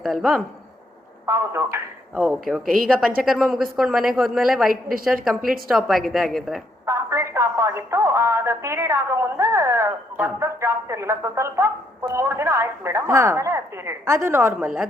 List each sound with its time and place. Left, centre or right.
0.0 s a woman's voice: centre
1.3 s speech: right
2.4 s a woman's voice: centre
6.8 s a woman's voice: right